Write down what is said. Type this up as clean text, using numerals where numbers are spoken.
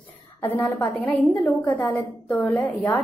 அதனால பார்த்தீங்கன்னா இந்த லோக் அதாலத்தோட யார்